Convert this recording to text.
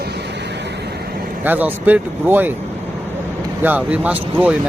As our spirit growing, yeah, we must grow in.